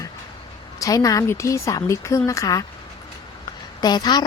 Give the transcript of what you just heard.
ใช้น้ำอยู่ที่ 3 ลิตรครึ่งนะคะ แต่ถ้า